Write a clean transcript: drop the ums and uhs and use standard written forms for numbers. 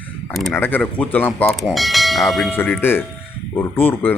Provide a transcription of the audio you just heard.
அங்கே நடக்கிற கூத்தெல்லாம் பார்ப்போம் அப்படின்னு சொல்லிட்டு ஒரு டூர் போய்.